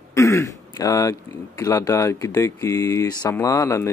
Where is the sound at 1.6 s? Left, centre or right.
Left.